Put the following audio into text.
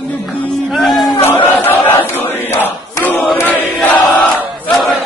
ثورة ثورة سوريا سوريا.